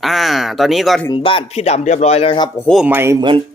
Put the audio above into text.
ตอนนี้ก็ถึงบ้านพี่ดำเรียบร้อยแล้วครับ โอ้โหใหม่เหมือน